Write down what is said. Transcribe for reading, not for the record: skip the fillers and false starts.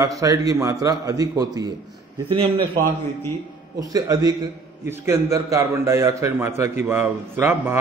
Dioxide की मात्रा अधिक होती है। जितनी हमने श्वास ली थी उससे अधिक इसके अंदर कार्बन डाइऑक्साइड मात्रा की मात्रा।